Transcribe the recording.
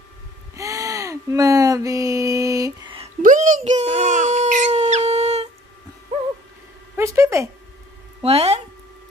Mavi. Bulaga! Where's Bebe? One.